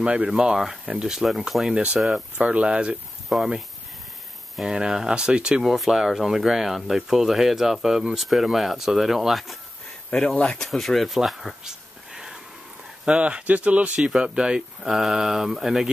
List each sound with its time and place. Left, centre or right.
0.0 s speech: centre
1.1 s speech: centre
2.3 s speech: right
3.3 s speech: centre
4.6 s speech: centre
5.6 s speech: centre
10.1 s speech: centre
11.2 s a sound: centre
13.0 s speech: right